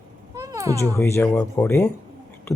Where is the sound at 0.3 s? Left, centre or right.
Centre.